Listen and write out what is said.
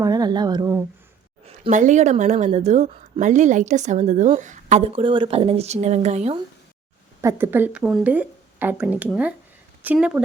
மணம் நல்லா வரும். மல்லியோட மணம் வந்ததும், மல்லி லைட்டாக செவந்ததும் அது கூட ஒரு 15 சின்ன வெங்காயம், 10 பல் பூண்டு ஆட் பண்ணிக்கோங்க. சின்ன பூண்டு.